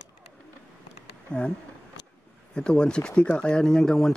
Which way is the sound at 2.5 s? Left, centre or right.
Centre.